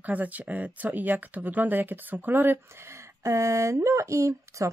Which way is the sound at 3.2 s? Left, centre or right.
Right.